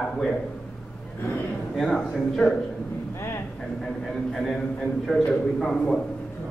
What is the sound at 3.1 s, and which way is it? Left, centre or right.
Speech, left.